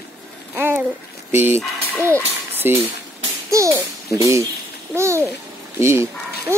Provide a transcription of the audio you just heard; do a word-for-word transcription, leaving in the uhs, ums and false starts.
M P E C D D B E.